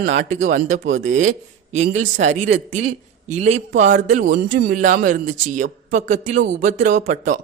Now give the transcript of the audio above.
நாட்டுக்கு வந்தபோது எங்கள் சரீரத்தில் இளைப்பாறுதல் ஒன்றும் இல்லாமல் இருந்துச்சு. எப்பக்கத்திலும் உபத்திரவப்பட்டோம்.